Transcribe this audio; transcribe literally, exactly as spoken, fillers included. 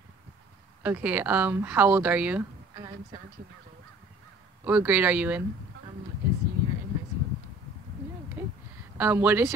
Okay, um, how old are you? I'm seventeen years old. What grade are you in? I'm a senior in high school. Yeah, okay. Um, what is your